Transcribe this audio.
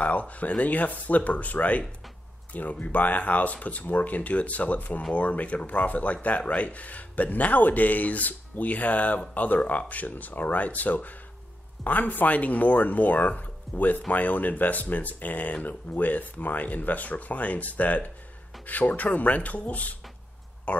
And then you have flippers, right? You know, you buy a house, put some work into it, sell it for more, make it a profit like that, right? But nowadays, we have other options, all right? So I'm finding more and more with my own investments and with my investor clients that short-term rentals are